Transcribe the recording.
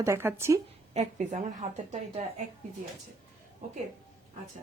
দেখাচ্ছি এক পিস, আমার হাতেরটা এটা এক পিসই আছে। ওকে, আচ্ছা।